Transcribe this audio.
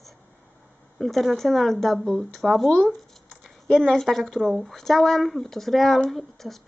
International Double Trouble. Jedna jest taka, którą chciałem, bo to jest Real i to jest.